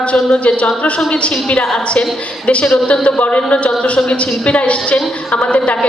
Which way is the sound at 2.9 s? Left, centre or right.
Left.